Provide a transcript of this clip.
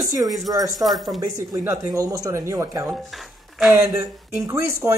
Series where I start from basically nothing, almost on a new account, and increase coins.